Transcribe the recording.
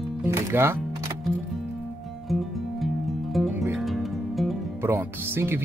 E ligar. Vamos ver. Pronto, 5h20.